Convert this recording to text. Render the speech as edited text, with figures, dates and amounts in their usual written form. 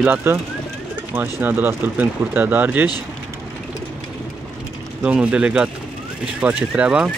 Lată, mașina de la Stâlpeni, Curtea de Argeș. Domnul delegat își face treaba.